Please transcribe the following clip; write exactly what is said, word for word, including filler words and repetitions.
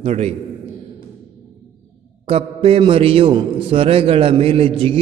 ನೋಡ್ರಿ, ಕಪ್ಪೆ ಮರಿಯು ಸೊರೆಗಳ ಮೇಲೆ ಜಿಗಿ.